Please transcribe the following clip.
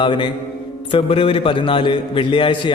ഫെബ്രുവരി 14 വെള്ളിയാഴ്ച.